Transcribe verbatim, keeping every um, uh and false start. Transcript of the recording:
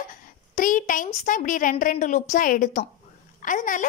Three times தான் இப்படி ரெண்டு ரெண்டு லூப்ஸாக எடுத்தோம். அதனால.